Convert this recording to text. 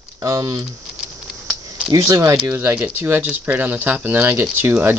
Usually what I do is I get two edges paired on the top, and then I get two